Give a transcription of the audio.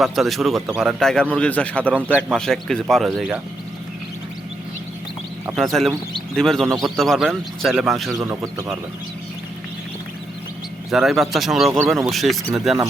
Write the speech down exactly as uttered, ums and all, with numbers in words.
বাচ্চা দিয়ে শুরু করতে পারেন। টাইগার মুরগির যা সাধারণত এক মাসে এক কেজি পার হয়ে যায়। আপনারা চাইলে ডিমের জন্য করতে পারবেন, চাইলে মাংসের জন্য করতে পারবেন। যারা এই বাচ্চা সংগ্রহ করবেন, অবশ্যই স্ক্রিনে দেওয়া।